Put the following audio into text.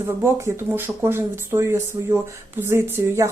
Глибокі, тому що кожен відстоює свою позицію. Я